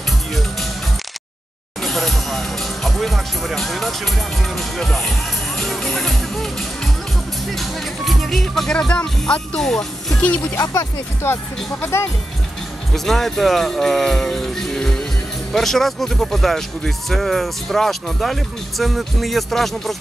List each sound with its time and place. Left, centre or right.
1.8 s speech: centre
10.6 s speech: left
11.8 s speech: left
12.9 s speech: centre